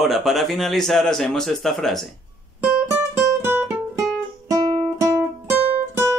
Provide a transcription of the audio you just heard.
Ahora, para finalizar, hacemos esta frase.